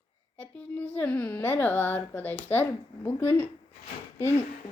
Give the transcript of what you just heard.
Hepinize merhaba arkadaşlar. Bugün